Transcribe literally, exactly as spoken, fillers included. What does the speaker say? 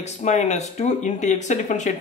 X minus two into எக்ஸை differentiate.